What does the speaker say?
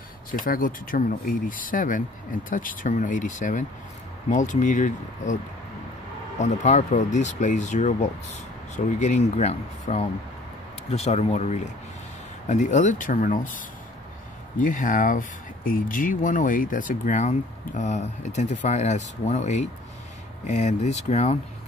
So if I go to terminal 87 and touch terminal 87, multimeter on the PowerPro displays 0 volts. So we're getting ground from the starter motor relay. On the other terminals, you have a G108, that's a ground identified as 108, and this ground